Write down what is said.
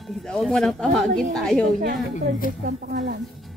Huwag mo nang tawagin, tayo niya. Francesca ang pangalan.